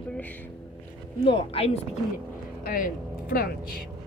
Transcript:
No, I'm speaking French.